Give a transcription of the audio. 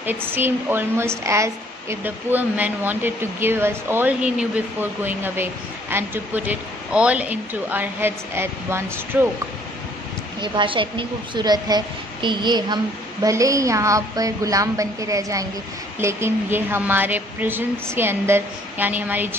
It seemed almost as if the poor man wanted to give us all he knew before going away and to put it all into our heads at one stroke. ये भाषा इतनी खूबसूरत है कि ये हम भले ही यहाँ पर ग़ुलाम बन के रह जाएंगे, लेकिन ये हमारे प्रिजन्स के अंदर, यानी हमारी।